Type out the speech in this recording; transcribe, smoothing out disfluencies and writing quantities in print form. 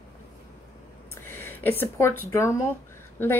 It supports dermal